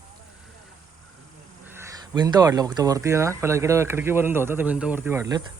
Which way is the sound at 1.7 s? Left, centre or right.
Centre.